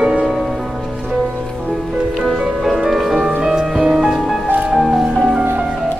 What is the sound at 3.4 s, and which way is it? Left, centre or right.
Music, centre.